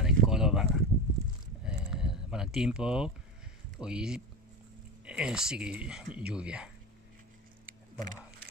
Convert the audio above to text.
De Córdoba. Bueno, tiempo, hoy sigue lluvia. Bueno.